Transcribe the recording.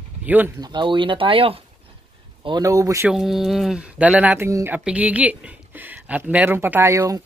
Yun, nakauwi na tayo. O, naubos yung dala nating apigigi. At meron pa tayong